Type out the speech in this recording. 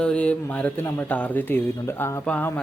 ഒരു മരത്തിന് നമ്മൾ ടാർഗറ്റ് ചെയ്തിട്ടുണ്ട്. അപ്പോൾ ആ.